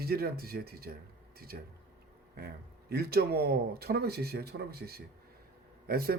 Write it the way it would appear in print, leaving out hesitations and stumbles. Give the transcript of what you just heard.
디젤이란 뜻이에요. 디젤. 디젤. 예. 1.5 1500cc예요. 1500cc.